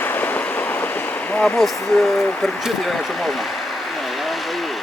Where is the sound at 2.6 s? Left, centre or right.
Centre.